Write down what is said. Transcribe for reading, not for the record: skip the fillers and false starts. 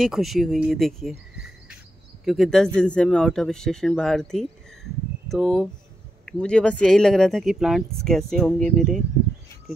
खुशी हुई है देखिए, क्योंकि 10 दिन से मैं out of station बाहर थी, तो मुझे बस यही लग रहा था कि प्लांट्स कैसे होंगे मेरे।